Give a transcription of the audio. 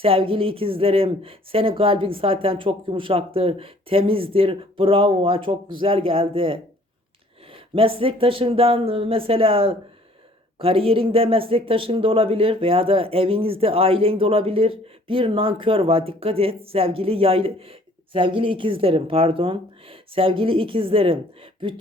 Sevgili ikizlerim, senin kalbin zaten çok yumuşaktır, temizdir. Bravo, çok güzel geldi. Meslektaşından mesela kariyerinde meslektaşın da olabilir veya da evinizde ailende olabilir. Bir nankör var. Dikkat et sevgili ikizlerim, pardon. Sevgili ikizlerim.